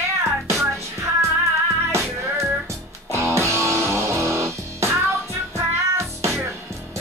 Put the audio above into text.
Much higher. Out to pasture.